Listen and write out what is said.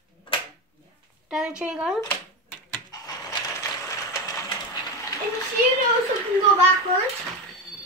Down the train going. And she also can go backwards.